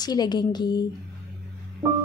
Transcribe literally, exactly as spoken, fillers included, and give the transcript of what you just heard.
अच्छी लगेंगी।